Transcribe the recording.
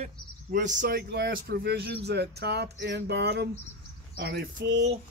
With sight glass provisions at top and bottom on a full